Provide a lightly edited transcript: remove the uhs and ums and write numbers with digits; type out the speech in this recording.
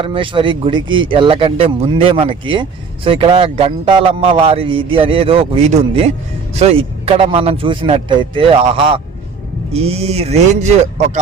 పరమేశ్వరి గుడికి వెళ్ళకంటే ముందే మనకి సో ఇక్కడ గంటాలమ్మ వారి వీధి అనేది ఒక వీధి ఉంది. సో ఇక్కడ మనం చూసినట్టయితే ఆహా, ఈ రేంజ్ ఒక